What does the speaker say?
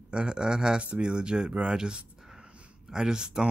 That has to be legit, bro. I just don't.